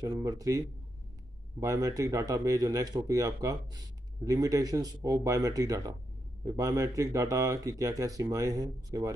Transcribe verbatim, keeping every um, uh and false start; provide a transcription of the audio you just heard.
Number three biometric data में जो next topic है आपका limitations of biometric data. Biometric data की क्या क्या सीमाएं हैं उसके बारे।